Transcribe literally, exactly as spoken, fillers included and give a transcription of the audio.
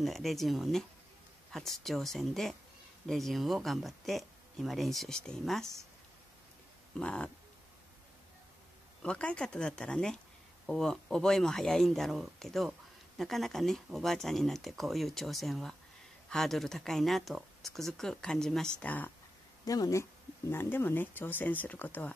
レジンをね、初挑戦でレジンを頑張って今練習しています。まあ若い方だったらね、覚えも早いんだろうけど、なかなかね、おばあちゃんになってこういう挑戦はハードル高いなとつくづく感じました。でもね、何でもね、挑戦することは。